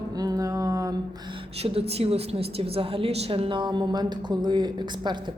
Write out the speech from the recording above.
Щодо цілісності взагалі ще на момент, коли експерти.